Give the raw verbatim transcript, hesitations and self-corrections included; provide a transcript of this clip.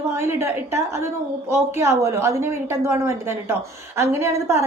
വായിലിട ഇട്ടാൽ അതൊന്ന് ഓക്കെ ആവുമല്ലോ, അതിന് വേണ്ടിയിട്ട് എന്തുവാണ് വേണ്ടിയതാണ് കേട്ടോ. അങ്ങനെയാണിത്.